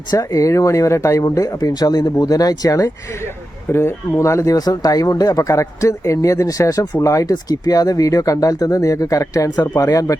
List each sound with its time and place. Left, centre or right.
0.1 s speech: left
3.7 s a man's voice: left